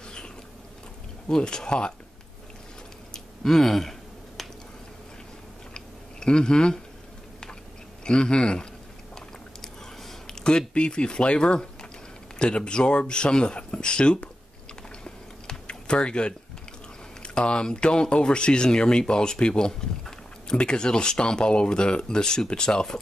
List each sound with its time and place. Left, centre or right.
1.3 s speech: centre
3.1 s a sound: centre
4.4 s squish: centre
6.1 s speech: centre
8.0 s speech: left
10.2 s speech: centre
15.0 s typing: left
17.2 s speech: left